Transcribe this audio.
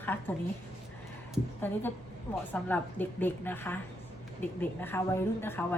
คะตัวนี้จะเหมาะสำหรับเด็กๆนะคะ เด็กๆนะคะ วัยรุ่นนะคะ